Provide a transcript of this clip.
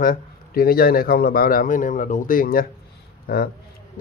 Ha. Riêng cái dây này không là bảo đảm với anh em là đủ tiền nha. Đó.